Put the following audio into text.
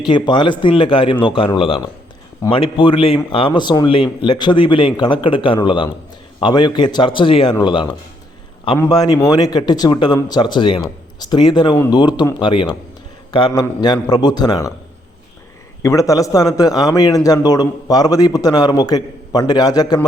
എനിക്ക് പാലസ്തീനിലെ കാര്യം നോക്കാനുള്ളതാണ്. മണിപ്പൂരിലെയും ആമസോണിലെയും ലക്ഷദ്വീപിലെയും കണക്കെടുക്കാനുള്ളതാണ്. അവയൊക്കെ ചർച്ച ചെയ്യാനുള്ളതാണ്. അംബാനി മോനെ കെട്ടിച്ചു വിട്ടതും ചർച്ച ചെയ്യണം. സ്ത്രീധനവും ധൂർത്തും അറിയണം. കാരണം ഞാൻ പ്രബുദ്ധനാണ്. ഇവിടെ തലസ്ഥാനത്ത് ആമയിഴഞ്ചാൻ തോടും പാർവതി പുത്തനാറുമൊക്കെ പണ്ട് രാജാക്കന്മാർ.